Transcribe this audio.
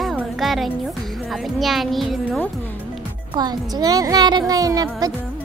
അവൾ കരഞ്ഞു. അപ്പം ഞാനിരുന്നു. കുറച്ച് നേരം കഴിഞ്ഞപ്പോൾ.